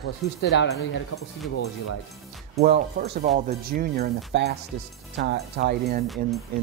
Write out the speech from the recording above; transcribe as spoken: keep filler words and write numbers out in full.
Was who stood out? I know you had a couple Senior Bowls you liked. Well, first of all, the junior and the fastest tight end in, in